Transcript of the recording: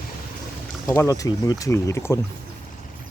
เพราะว่าเราถือมือถือทุกคน